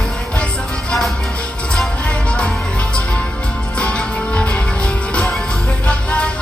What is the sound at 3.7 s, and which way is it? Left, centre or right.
Music, centre.